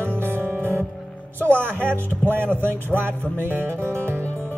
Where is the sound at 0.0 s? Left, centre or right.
Right.